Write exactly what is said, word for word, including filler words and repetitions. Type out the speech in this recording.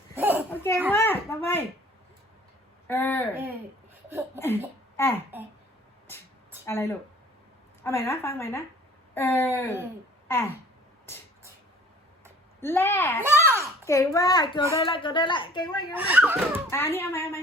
โอเคมากต่อไป เออ แอะอะไรลูก เอาใหม่นะ ฟังใหม่นะ เออแอะแลกเก่งมากเกือบได้ละเกือบได้ละเก่งมากเก่งมากอ่ะอันนี้เอาใหม่เอาใหม่